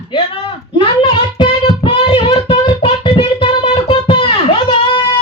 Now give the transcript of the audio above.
ಏನು? ನನ್ನ ಹೊಟ್ಯಾಗ ಪೋರಿ ಹುಡ್ತಂದ್ರ ಕೊಟ್ಟು ಬೀಗ್ತಾನ ಮಾಡ್ಕೋತ. ಹೌದಾ?